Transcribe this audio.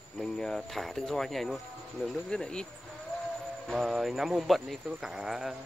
Mình thả tự do như này luôn, lượng nước rất là ít. Mà lắm hôm bận thì có cả.